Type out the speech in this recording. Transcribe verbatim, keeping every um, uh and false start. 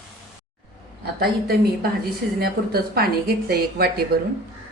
आता इथं मी भाजी शिजण्यापुरतंच पाणी घेतलं एक वाटी भरून.